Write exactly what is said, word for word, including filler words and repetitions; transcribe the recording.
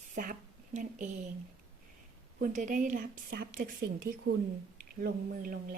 ทรัพย์นั่นเอง คุณจะได้รับทรัพย์จากสิ่งที่คุณลงมือลงแ